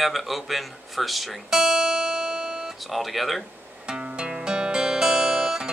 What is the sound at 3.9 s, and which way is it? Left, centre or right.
Music, right.